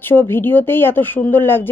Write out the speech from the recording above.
ভিডিওতেই এত সুন্দর লাগছে।